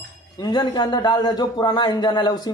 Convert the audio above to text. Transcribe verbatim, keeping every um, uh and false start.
Engine के अंदर डाल दे, जो पुराना इंजन है उसी।